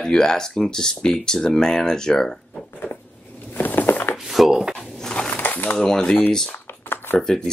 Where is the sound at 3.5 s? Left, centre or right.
Left.